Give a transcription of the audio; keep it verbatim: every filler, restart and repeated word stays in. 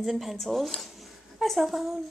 And pencils, my cell phone.